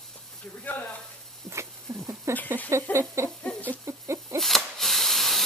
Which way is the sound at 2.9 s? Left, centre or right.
Right.